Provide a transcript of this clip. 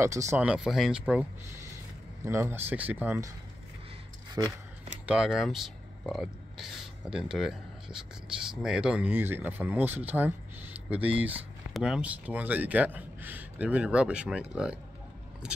To sign up for HaynesPro, you know, that's £60 for diagrams, but I didn't do it. Just mate, I don't use it enough, and most of the time with these diagrams, the ones that you get, they're really rubbish, mate. Like,